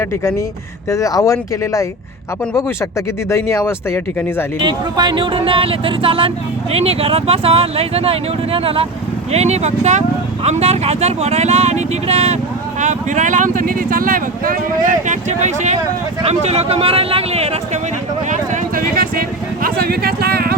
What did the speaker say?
या ठिकाणी त्याचं आवाहन केलेलं आहे. आपण बघू शकता किती दयनीय अवस्था या ठिकाणी झालेली आहे. एक रुपया निवडून नाही आले तरी चालन, यांनी घरात बसावा. लय जण आहे निवडून येणारा. यांनी फक्त आमदार खासदार फोडायला आणि तिकडे फिरायला आमचा निधी चाललाय. फक्त इकडे टॅक्सचे पैसे आमचे लोक मारायला लागले रस्त्यामध्ये. असा आमचा विकास आहे, असा विकास.